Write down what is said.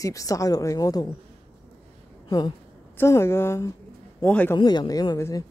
攝晒落嚟我度，嚇，真係㗎，我係咁嘅人嚟啊嘛，係咪先？